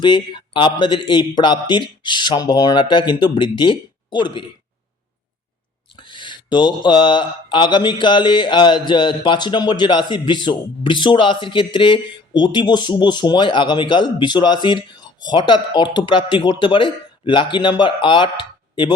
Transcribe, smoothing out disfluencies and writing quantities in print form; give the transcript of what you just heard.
আপনাদের এই প্রাপ্তির সম্ভাবনাটা কিন্তু বৃদ্ধি করবে। তো আগামীকালে 5 নম্বর যে রাশি বৃষ, বৃষ রাশির ক্ষেত্রে অতীব শুভ সময় আগামীকাল। বৃষ রাশির হঠাৎ অর্থপ্রাপ্তি ঘটতে পারে। Lucky number 8।